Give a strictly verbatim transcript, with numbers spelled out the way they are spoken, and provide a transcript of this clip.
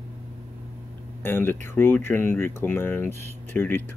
And the Trojan recommends thirty-two.